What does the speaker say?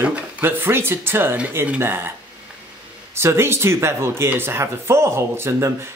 But free to turn in there. So these two bevel gears that have the four holes in them